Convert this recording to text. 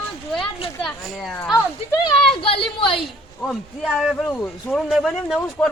જોયા જ નતા. અને આ આમથી તો આ ગલીમાં આવી. ઓમથી આવે પેલું શોરૂમ નહીં બન્યું નવું?